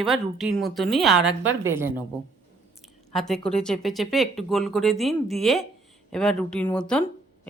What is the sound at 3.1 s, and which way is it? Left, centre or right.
Speech, centre.